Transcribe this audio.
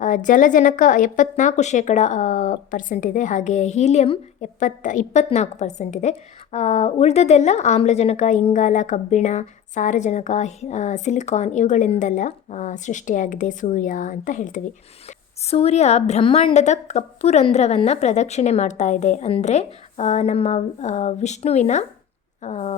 ಜಲಜನಕ 74% percent ಇದೆ. ಹಾಗೆ helium 24% ಇದೆ. ಉಳಿದದೆಲ್ಲ ಆಮ್ಲಜನಕ, ಇಂಗಾಲ, ಕಬ್ಬಿಣ, ಸಾರಜನಕ, ಸಿಲಿಕಾನ್ ಇವುಗಳಿಂದೆಲ್ಲ ಸೃಷ್ಟಿಯಾಗಿದೆ ಸೂರ್ಯ ಅಂತ ಹೇಳ್ತೀವಿ. ಸೂರ್ಯ ಬ್ರಹ್ಮಾಂಡದ ಕಪ್ಪು ರಂಧ್ರವನ್ನು ಪ್ರದಕ್ಷಿಣೆ ಮಾಡ್ತಾ ಇದೆ. ಅಂದರೆ ನಮ್ಮ ವಿಷ್ಣುವಿನ.